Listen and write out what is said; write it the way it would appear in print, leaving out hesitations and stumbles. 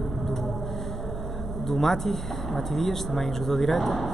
Do Mati Dias, também jogador de direita.